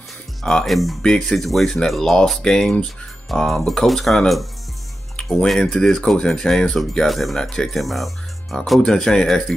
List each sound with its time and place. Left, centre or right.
0.4 s speech: centre
1.0 s speech: centre
5.6 s speech: centre